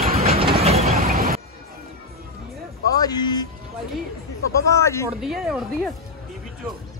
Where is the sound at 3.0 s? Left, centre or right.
Centre.